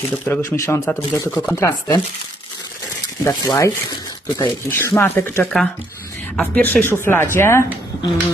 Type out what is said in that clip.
Do któregoś miesiąca to widział tylko kontrasty. That's why. Tutaj jakiś szmatek czeka. A w pierwszej szufladzie.